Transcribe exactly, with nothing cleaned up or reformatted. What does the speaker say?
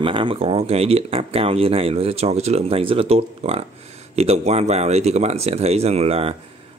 Mã mà có cái điện áp cao như thế này nó sẽ cho cái chất lượng âm thanh rất là tốt các bạn ạ. Thì tổng quan vào đấy thì các bạn sẽ thấy rằng là.